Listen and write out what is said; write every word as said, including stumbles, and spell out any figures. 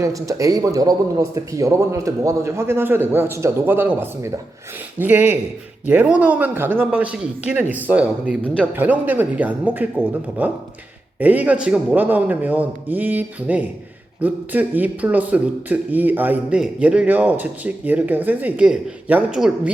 그냥 진짜 A번 여러 번 눌렀을 때, B 여러 번 눌렀을 때 뭐가 나오는지 확인하셔야 되고요. 진짜 노가다는 거 맞습니다. 이게 얘로 나오면 가능한 방식이 있기는 있어요. 근데 이 문제가 변형되면 이게 안 먹힐 거거든. 봐봐. A가 지금 뭐라 나오냐면 이분의 루트 이 플러스 루트 이아이인데 얘를요, 제치 얘를 그냥 센스 있게 양쪽을 위.